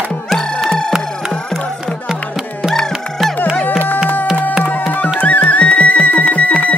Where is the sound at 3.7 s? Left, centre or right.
Left.